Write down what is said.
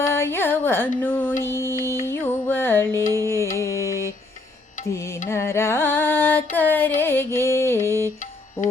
ಅಭಯವನು ಈಯುವಳೆ ದೀನರ ಕರೆಗೆ.